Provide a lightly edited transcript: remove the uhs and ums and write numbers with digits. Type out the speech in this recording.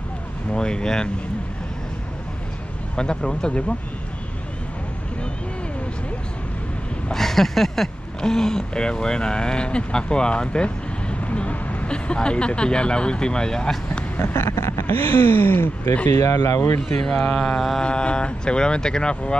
Muy bien. ¿Cuántas preguntas llevo? Creo que 6. Eres buena, ¿eh? ¿Has jugado antes? No. Ahí te pillas la última ya. Te pillas la última. Seguramente que no has jugado.